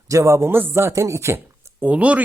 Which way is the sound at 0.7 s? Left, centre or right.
Right.